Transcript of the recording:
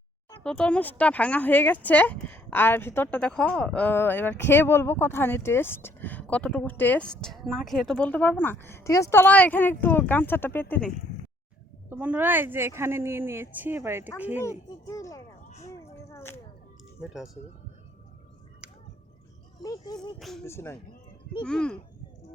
তো তরমুজটা ভাঙা হয়ে গেছে, আর ভিতরটা দেখো। এবার খেয়ে বলবো কতখানি টেস্ট, কতটুকু টেস্ট, না খেয়ে তো বলতে পারবো না। ঠিক আছে, চলো এখানে একটু গামছাটা পেতে নেই। তো বন্ধুরা, এই যে এখানে নিয়ে নিয়েছি, এবার এটা খেয়ে নিই। মিঠা আছে, বেশি নাই। হুম।